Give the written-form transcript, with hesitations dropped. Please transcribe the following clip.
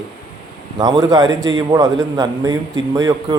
നാം ഒരു കാര്യം ചെയ്യുമ്പോൾ അതിൽ നന്മയും തിന്മയും ഒക്കെ.